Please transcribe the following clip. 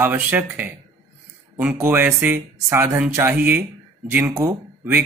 आवश्यक है। उनको ऐसे साधन चाहिए जिनको वे।